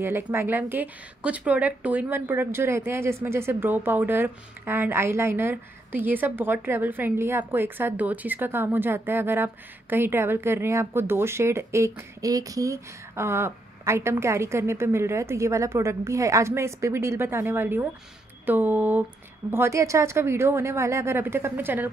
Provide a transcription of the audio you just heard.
Like मैग्लैम के कुछ product 2 in 1 product जो रहते हैं, जिसमें जैसे bro powder and eyeliner, तो ये सब बहुत ट्रैवल फ्रेंडली है। आपको एक साथ दो चीज़ का काम हो जाता है। अगर आप कहीं ट्रैवल कर रहे हैं, आपको दो शेड एक ही आइटम कैरी करने पे मिल रहा है, तो ये वाला प्रोडक्ट भी है। आज मैं इस पर भी डील बताने वाली हूँ। तो बहुत ही अच्छा आज का वीडियो होने वाला है। अगर अभी तक अपने चैनल